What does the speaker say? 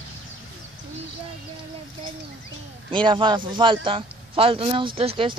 Mira, faltan esos tres que están.